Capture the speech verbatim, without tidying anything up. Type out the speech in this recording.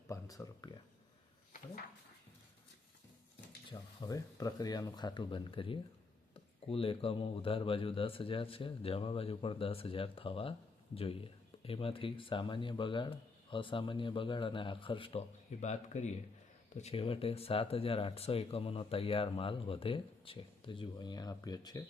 પાંચસો રૂપિયા, બરાબર. ચાલો, હવે પ્રક્રિયાનું ખાતું બંધ કરીએ. કુલ એકમો ઉધાર બાજુ દસ હજાર છે, જમા બાજુ પણ દસ હજાર થવા જોઈએ. એમાંથી સામાન્ય બગાડ, અસામાન્ય બગાડ અને આખર સ્ટોક એ બાદ કરીએ તો છેવટે સાત હજાર આઠસો એકમોનો તૈયાર માલ વધે છે. તો જુઓ, અહીંયા આપ્યો છે.